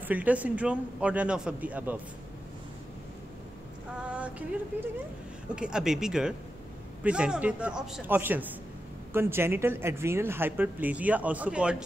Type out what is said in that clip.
Filter syndrome, or none of the above? Can you repeat again? Okay, a baby girl presented. No, the options. Options. Congenital adrenal hyperplasia, also called.